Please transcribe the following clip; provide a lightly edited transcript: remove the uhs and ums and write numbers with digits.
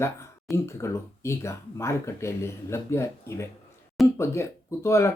ಇಂಕ್ಗಳು ಈಗ ಮಾರುಕಟ್ಟೆಯಲ್ಲಿ ಲಭ್ಯ ಇವೆ. ಇಂಕ್ ಬಗ್ಗೆ ಕುತೂಹಲ.